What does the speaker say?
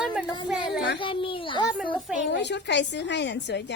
เหมือนนกเฟนเลย มีหลาย ว่ามันนกเฟน โอ้ยชุดใครซื้อให้นั่นสวยจัง